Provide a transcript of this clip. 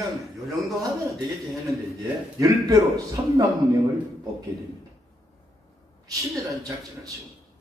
요 정도 하면 되겠지 했는데 이제 10배로 3만 명을 뽑게 됩니다. 치밀한 작전을 세웁니다.